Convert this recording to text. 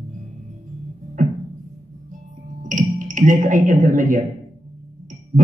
Nekk ay intermédiaire.